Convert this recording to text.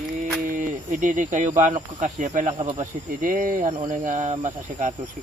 Idi kayo banok ko kasi, pay lang kababasit idi, haan unay nga masasikaso si